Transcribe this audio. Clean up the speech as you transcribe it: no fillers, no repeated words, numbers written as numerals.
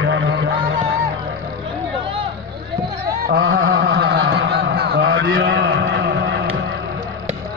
واہ جی واہ۔